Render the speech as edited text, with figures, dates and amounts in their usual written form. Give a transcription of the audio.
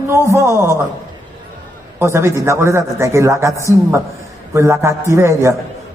'O forno. Poi sapete, il napoletano tene chella cazzimma, quella cattiveria.